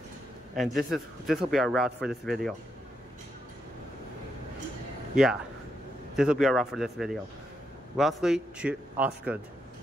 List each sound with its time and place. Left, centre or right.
0.6 s a man's voice: centre
5.1 s a man's voice: centre